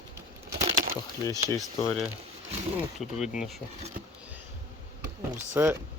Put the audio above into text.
Похлеще історія. Ну, тут видно, що усе.